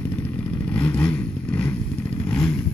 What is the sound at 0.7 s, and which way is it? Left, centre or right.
Vehicle, left.